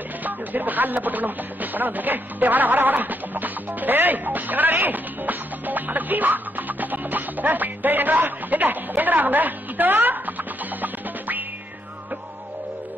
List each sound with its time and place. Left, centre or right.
0.2 s speech: right